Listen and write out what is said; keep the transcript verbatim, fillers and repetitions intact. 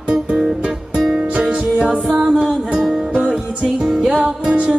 谁需要 summer 呢？我已经有春。